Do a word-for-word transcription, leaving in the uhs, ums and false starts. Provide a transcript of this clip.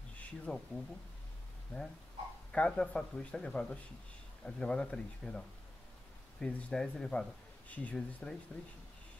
De x ao cubo, né? Cada fator está elevado a x, elevado a três, perdão. Vezes dez elevado a x vezes três, três x.